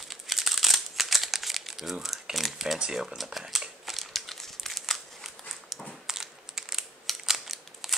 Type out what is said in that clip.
Ooh, I can fancy open the pack.